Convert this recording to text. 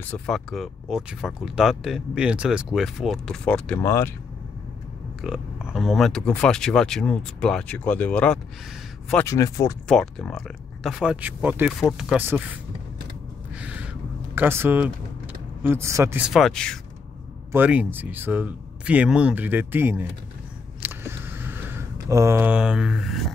Să facă orice facultate, bineînțeles cu eforturi foarte mari, că în momentul când faci ceva ce nu-ți place cu adevărat, faci un efort foarte mare, dar faci poate efortul ca să îți satisfaci părinții, să fie mândri de tine.